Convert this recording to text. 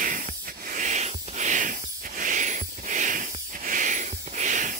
(no speech)